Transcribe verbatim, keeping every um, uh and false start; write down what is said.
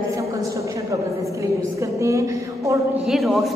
जिसे हम construction purposes के लिए यूज़ करते हैं। और ये रॉक्स।